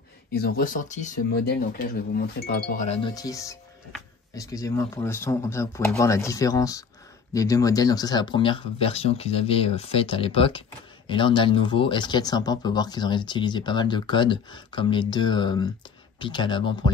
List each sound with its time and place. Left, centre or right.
0.3 s speech: left